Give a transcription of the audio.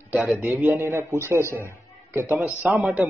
ત્યારે દેવયાનીને પૂછે છે કે તમે શા માટે